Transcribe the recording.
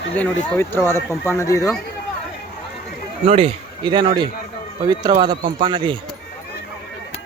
ಇದೇ ನೋಡಿ ಪವಿತ್ರವಾದ ಪಂಪಾ ನದಿ ಇದು. ನೋಡಿ, ಇದೇ ನೋಡಿ ಪವಿತ್ರವಾದ ಪಂಪಾ ನದಿ.